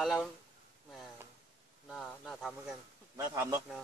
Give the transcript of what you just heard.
แล้วแหม น่าทำเหมือนกัน น่าทำเนาะ